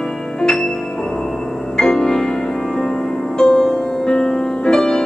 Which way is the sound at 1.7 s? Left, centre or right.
Centre.